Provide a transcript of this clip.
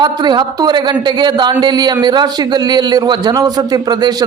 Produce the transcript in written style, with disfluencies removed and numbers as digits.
ರಾತ್ರಿ 10:30 ಗಂಟೆಗೆ ದಾಂಡೇಲಿಯ ಮಿರಾಶಿ ಗಲ್ಲಿಯಲ್ಲಿರುವ ಜನವಸತಿ ಪ್ರದೇಶ.